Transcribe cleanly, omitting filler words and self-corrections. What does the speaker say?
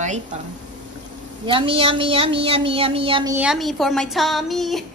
Ay, parang yummy, yummy, yummy, yummy, yummy, yummy, yummy for my tummy.